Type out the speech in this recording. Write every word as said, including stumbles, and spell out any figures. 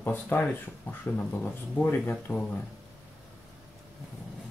Поставить, чтобы машина была в сборе готовая.